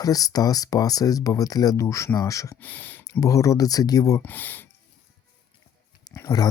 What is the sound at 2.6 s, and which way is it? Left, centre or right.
Speech, left.